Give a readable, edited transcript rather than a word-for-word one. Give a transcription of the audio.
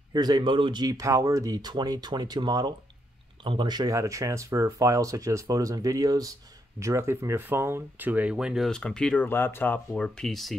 Here's a Moto G Power, the 2022 model. I'm going to show you how to transfer files such as photos and videos directly from your phone to a Windows computer, laptop, or PC.